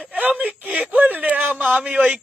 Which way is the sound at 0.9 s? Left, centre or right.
Right.